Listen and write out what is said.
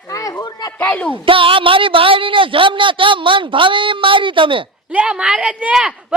કાંઈ હુર ન ખાયલું. તો આ મારી બાયડીને જેમ ને તેમ મન ભાવે એમ મારી તમે. લે મારે જ લે.